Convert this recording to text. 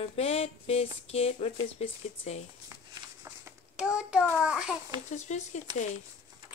Bed, Biscuit. What does Biscuit say? Dodo. What does Biscuit say?